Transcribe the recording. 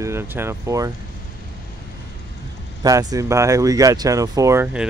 On channel 4. Passing by, we got channel 4 and